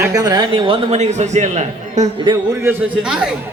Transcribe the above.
ಯಾಕಂದ್ರ ನೀವು ಒಂದ್ ಮನೆಗೆ ಸೊಸೆ ಅಲ್ಲ, ಇಡೀ ಊರಿಗೆ ಸೊಸೆ.